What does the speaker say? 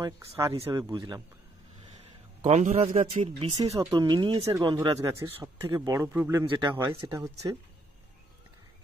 সার হিসেবে বুঝলাম। গন্ধরাজ গাছের, বিশেষত মিনিয়েচার গন্ধরাজ গাছের সবথেকে বড় প্রবলেম যেটা হয় সেটা হচ্ছে